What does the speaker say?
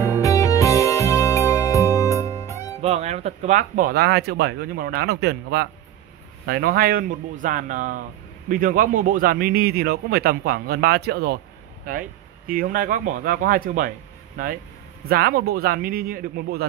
Vâng, em nói thật các bác, bỏ ra 2,7 triệu thôi nhưng mà nó đáng đồng tiền các bạn. Đấy, nó hay hơn một bộ dàn. Bình thường các bác mua bộ dàn mini thì nó cũng phải tầm khoảng gần 3 triệu rồi. Đấy, thì hôm nay các bác bỏ ra có 2,7 triệu. Đấy, giá một bộ dàn mini như được một bộ dàn.